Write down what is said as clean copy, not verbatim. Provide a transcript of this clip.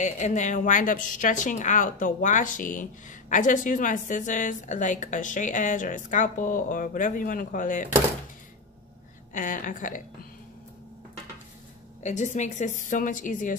And then wind up stretching out the washi. I just use my scissors, like a straight edge or a scalpel or whatever you want to call it, and I cut it. It just makes it so much easier.